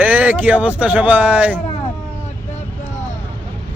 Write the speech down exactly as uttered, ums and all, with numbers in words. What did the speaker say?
এ কি অবস্থা সবাই?